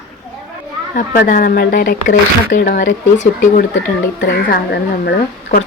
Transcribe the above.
അപ്പോൾ അതാ നമ്മളുടെ ഡെക്കറേഷനൊക്കെ ഇടം വരെ എത്തി ചുറ്റി കൊടുത്തിട്ടുണ്ട്. ഇത്രയും സാധനം നമ്മൾ കുറച്ച്.